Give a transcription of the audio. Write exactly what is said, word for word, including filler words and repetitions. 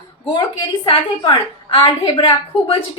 ગોળ કેરી સાથે પણ આ ઢેબરા ખૂબ જ.